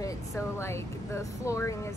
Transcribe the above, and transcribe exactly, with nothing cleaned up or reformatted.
So like the flooring is